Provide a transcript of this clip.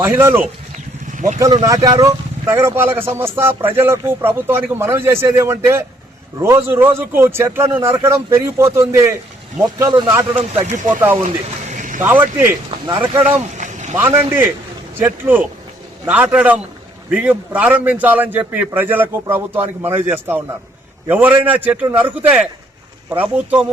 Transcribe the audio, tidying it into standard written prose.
మహిళలు మొక్కలు నాటారు. నగరపాలక సంస్థ ప్రజలకు ప్రభుత్వానికి మనవి చేసేది ఏమంటే, రోజు రోజుకు చెట్లను నరకడం పెరిగిపోతుంది, మొక్కలు నాటడం తగ్గిపోతా ఉంది. కాబట్టి నరకడం మానండి, చెట్లు నాటడం ప్రారంభించాలని చెప్పి ప్రజలకు ప్రభుత్వానికి మనవి చేస్తా ఉన్నారు. ఎవరైనా చెట్లు నరికితే ప్రభుత్వము.